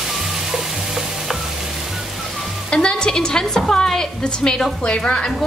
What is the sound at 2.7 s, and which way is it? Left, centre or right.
A woman's voice, centre.